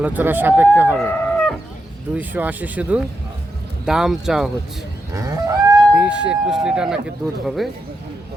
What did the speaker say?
আলোচনা সাপেক্ষে হবে। 280 শুধু দাম চাওয়া হচ্ছে। 20-21 লিটার নাকি দুধ হবে।